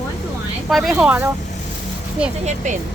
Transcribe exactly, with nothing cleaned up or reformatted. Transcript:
สวย ปล่อยไปห่อแล้ว นี่ จะเฮ็ดเป็น